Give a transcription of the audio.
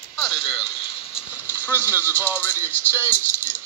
Started early. The prisoners have already exchanged gifts.